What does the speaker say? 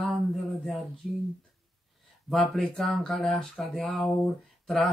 Candelă de argint, va pleca în caleașca de aur, trasă.